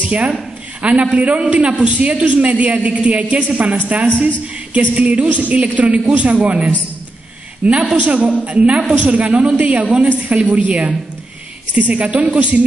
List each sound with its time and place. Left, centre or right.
0.8 s a man's voice: right